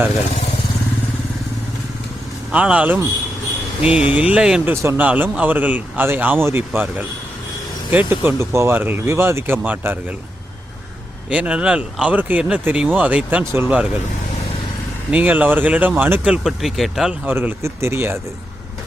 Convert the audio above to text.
ஆனாலும் நீ இல்லை என்று சொன்னாலும் அவர்கள் அதை ஆமோதிப்பார்கள், கேட்டுக்கொண்டு போவார்கள், விவாதிக்க மாட்டார்கள். ஏனென்றால் அவருக்கு என்ன தெரியுமோ அதைத்தான் சொல்வார்கள். நீங்கள் அவர்களிடம் அணுக்கள் பற்றி கேட்டால் அவர்களுக்கு தெரியாது.